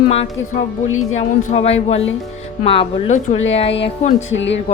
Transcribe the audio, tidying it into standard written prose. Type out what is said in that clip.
মাকে সব বলি যেমন সবাই বলে। মা বললো চলে আয় এখন, ছেলের।